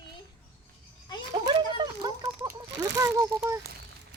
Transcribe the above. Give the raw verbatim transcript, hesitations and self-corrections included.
Ayan, oh, balik ka. Magkako. Magkako.